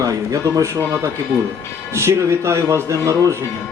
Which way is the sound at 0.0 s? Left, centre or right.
Right.